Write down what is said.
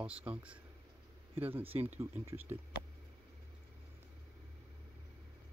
Skunks. He doesn't seem too interested.